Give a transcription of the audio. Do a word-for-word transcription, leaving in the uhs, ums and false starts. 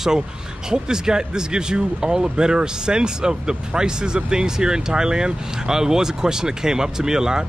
So hope this guy this gives you all a better sense of the prices of things here in Thailand. Uh, it was a question that came up to me a lot.